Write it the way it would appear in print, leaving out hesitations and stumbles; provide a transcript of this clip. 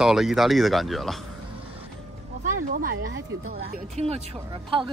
到了意大利的感觉了。我发现罗马人还挺逗的，有听个曲儿，泡个。